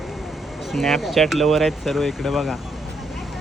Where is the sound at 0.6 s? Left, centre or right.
Centre.